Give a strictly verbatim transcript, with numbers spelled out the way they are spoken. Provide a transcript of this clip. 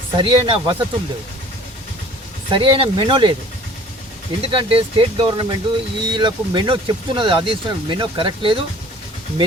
సరి అయిన వసతులు లేవు, సరి అయిన మెనూ లేదు. ఎందుకంటే స్టేట్ గవర్నమెంట్ వీళ్ళకు మెనూ చెప్తున్నది, అది మెనూ కరెక్ట్ లేదు.